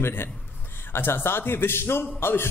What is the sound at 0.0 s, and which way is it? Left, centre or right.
A man's voice, left.